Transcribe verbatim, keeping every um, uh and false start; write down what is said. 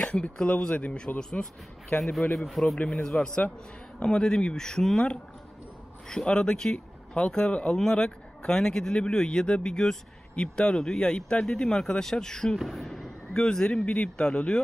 Bir kılavuz edinmiş olursunuz. Kendi böyle bir probleminiz varsa. Ama dediğim gibi şunlar, şu aradaki halkalar alınarak kaynak edilebiliyor ya da bir göz iptal oluyor. Ya iptal dediğim arkadaşlar, şu gözlerin biri iptal oluyor.